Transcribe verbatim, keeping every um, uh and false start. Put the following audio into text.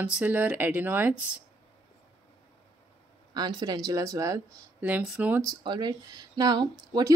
Tonsillar adenoids and pharyngeal as well, lymph nodes. All right, now what you